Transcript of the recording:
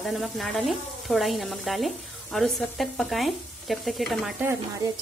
ज़्यादा नमक ना डालें, थोड़ा ही नमक डालें और उस वक्त तक पकाएं जब तक ये टमाटर हमारे।